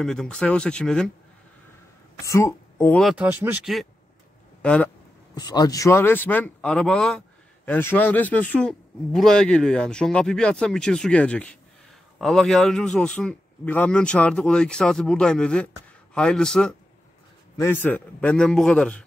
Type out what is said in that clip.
Dedim, kısa yol seçeyim dedim. Su o kadar taşmış ki yani şu an resmen arabada, yani şu an resmen su buraya geliyor yani. Şu an kapıyı bir açsam içeri su gelecek. Allah yardımcımız olsun. Bir kamyon çağırdık. O da 2 saati buradayım dedi. Hayırlısı. Neyse, benden bu kadar.